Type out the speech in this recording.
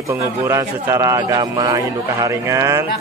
Penguburan secara agama Hindu Kaharingan.